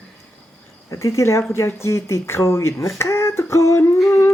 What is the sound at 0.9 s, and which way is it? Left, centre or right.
Speech, left.